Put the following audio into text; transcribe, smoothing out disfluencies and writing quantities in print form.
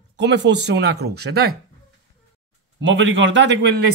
Come fosse una croce, dai. Ma vi ricordate quelle